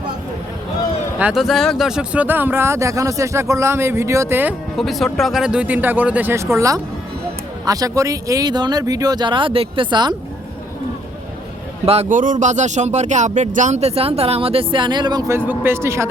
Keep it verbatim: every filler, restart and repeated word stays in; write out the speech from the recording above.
হ্যাঁ, তো যাই হোক দর্শক শ্রোতা, আমরা দেখানোর চেষ্টা করলাম এই ভিডিওতে, খুবই ছোট্ট আকারে দুই তিনটা গরু দিয়ে শেষ করলাম। আশা করি এই ধরনের ভিডিও যারা দেখতে চান বা গরুর বাজার সম্পর্কে আপডেট জানতে চান, তারা আমাদের চ্যানেল এবং ফেসবুক পেজটির সাথে।